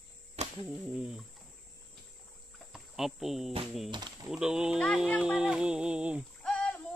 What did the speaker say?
Apu. Udah.